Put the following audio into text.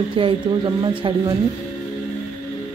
ଠିଆ ହେଇଥିବ, ଜମା ଛାଡ଼ିବନି।